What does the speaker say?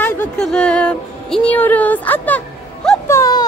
Gel bakalım. İniyoruz. Atla. Hoppa.